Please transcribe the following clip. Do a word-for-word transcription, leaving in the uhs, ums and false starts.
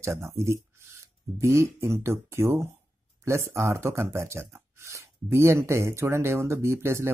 చేద్దాం. ఇది B into queue plus ఆర్తో compare చేద్దాం. బి అంటే చూడండి ఏముందో, బి ప్లేస్లో.